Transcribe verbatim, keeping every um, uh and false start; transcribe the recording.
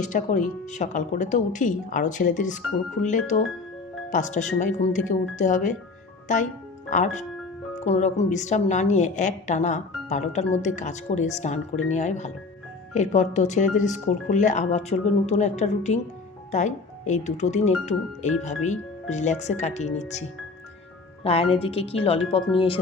চেষ্টা করি সকাল করে তো উঠি, আরও ছেলেদের স্কুল খুললে তো পাঁচটার সময় ঘুম থেকে উঠতে হবে, তাই আর কোনো রকম বিশ্রাম না নিয়ে এক টানা বারোটার মধ্যে কাজ করে স্নান করে নেওয়াই ভালো। এরপর তো ছেলেদের স্কুল খুললে আবার চলবে নতুন একটা রুটিন, তাই এই দুটো দিন একটু এইভাবেই রিল্যাক্সে কাটিয়ে নিচ্ছি। রায়ন এদিকে কি ললিপপ নিয়ে এসে।